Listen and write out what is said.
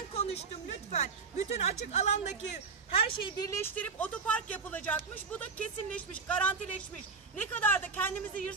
Konuştum lütfen. Bütün açık alandaki her şeyi birleştirip otopark yapılacakmış. Bu da kesinleşmiş, garantileşmiş. Ne kadar da kendimizi